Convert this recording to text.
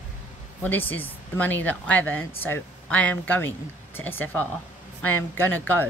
Well, this is the money that I've earned, so I am going to SFR. I am gonna go.